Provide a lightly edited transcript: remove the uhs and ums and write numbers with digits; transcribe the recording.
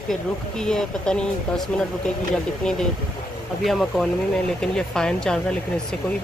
फिर रुक गई है, पता नहीं 10 मिनट रुकेगी या कितनी देर। अभी हम इकोनॉमी में, लेकिन ये फ़ैन चल रहा है, लेकिन इससे कोई।